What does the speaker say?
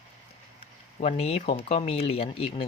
วันนี้ผมก็มีเหรียญอีกหนึ่ง